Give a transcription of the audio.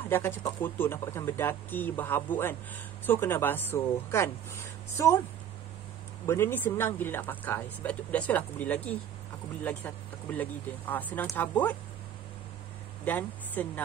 Dia akan cepat kotor, nampak macam berdaki, berhabuk kan. So kena basuh kan. So benda ni senang gila nak pakai. Sebab tu that's why aku beli lagi. Aku beli lagi satu, aku beli lagi dia. Senang cabut dan senang.